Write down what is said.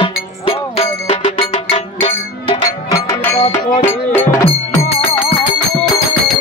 কৃপা করে।